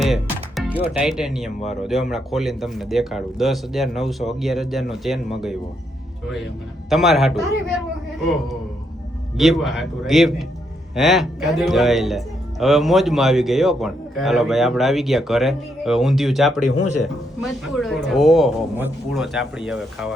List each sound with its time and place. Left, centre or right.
0.0 s music: centre
0.9 s speech: centre
6.9 s speech: centre
9.4 s speech: centre
16.6 s speech: left
17.0 s speech: centre